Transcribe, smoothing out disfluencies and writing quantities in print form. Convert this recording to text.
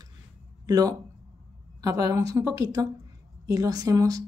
Lo apagamos un poquito y lo hacemos.